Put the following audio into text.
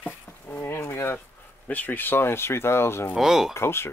And we got Mystery Science 3000 coaster.